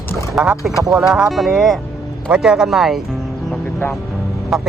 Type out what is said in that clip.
นะครับปิดขบวนแล้วครับวันนี้ ไว้เจอกันใหม่ ฝากติดตาม ฝาก